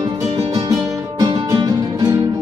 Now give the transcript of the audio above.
(no speech)